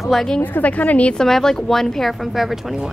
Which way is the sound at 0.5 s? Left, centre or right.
Left.